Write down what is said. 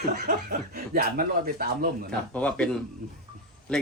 อย่ามันลอยไปตามลมเหมือน ครับเพราะว่าเป็น